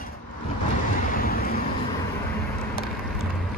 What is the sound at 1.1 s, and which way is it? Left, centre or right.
Vehicle, left.